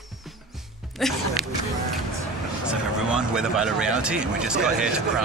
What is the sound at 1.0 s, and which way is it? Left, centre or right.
Speech, centre.